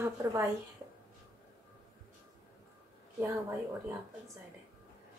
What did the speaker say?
यहाँ पर वाई है, यहाँ वाई और यहाँ पर जेड है।